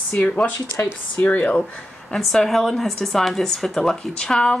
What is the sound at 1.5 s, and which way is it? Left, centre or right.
Speech, centre.